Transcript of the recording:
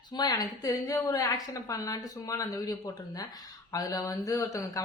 சும்மா எனக்கு தெரிஞ்ச ஒரு ஆக்ஷனை பண்ணலான்ட்டு சும்மா நான் அந்த வீடியோ போட்டிருந்தேன். அதில் வந்து ஒருத்தவங்க.